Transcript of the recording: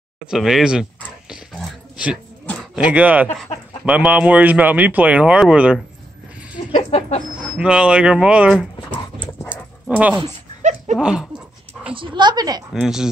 That's amazing. Thank God. My mom worries about me playing hard with her. Not like her mother. Oh. Oh. And she's loving it. And she's